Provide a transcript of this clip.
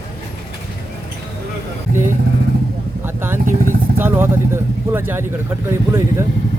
ते आता अंत्यविधी चालू होता तिथं पुलाच्या अलीकडे, खटकळी फुलं आहे तिथं.